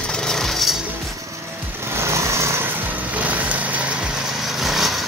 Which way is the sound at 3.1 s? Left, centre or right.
Right.